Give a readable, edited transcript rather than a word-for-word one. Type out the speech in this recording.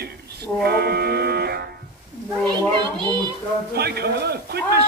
Were all the teams? Were a lot of them from Wisconsin? Hi, Carla. Quit.